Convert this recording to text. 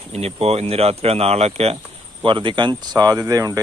ഇനിയിപ്പോൾ ഇന്ന് രാത്രിയോ നാളെയൊക്കെ വർദ്ധിക്കാൻ സാധ്യതയുണ്ട്.